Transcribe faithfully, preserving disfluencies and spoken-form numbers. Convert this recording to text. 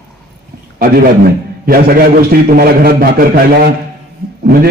अजिबात नाही. या सगळ्या गोष्टी तुम्हाला घरात भाकर खायला म्हणजे.